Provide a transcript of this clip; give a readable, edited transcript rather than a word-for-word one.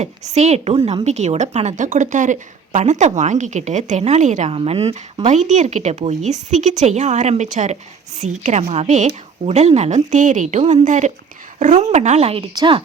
சேட்டும் நம்பிக்கையோட பணத்தை கொடுத்தாரு. பணத்தை வாங்கிக்கிட்டு தெனாலிராமன் வைத்தியர்கிட்ட போய் சிகிச்சைய ஆரம்பிச்சாரு. சீக்கிரமாவே உடல் நலம் தேறிட்டும் வந்தாரு. ரொம்ப நாள் ஆயிடுச்சா.